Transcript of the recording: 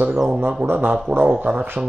ఉన్నా కూడా నాకు కూడా ఒక కనెక్షన్.